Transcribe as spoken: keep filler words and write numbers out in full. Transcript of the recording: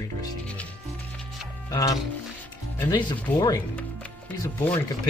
Interesting, yeah. Um, and these are boring. These are boring compared.